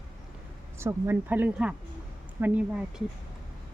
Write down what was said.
ส่งวันพฤหัส วันนี้วันอาทิตย์